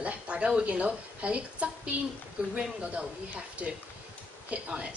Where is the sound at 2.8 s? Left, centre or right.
Right.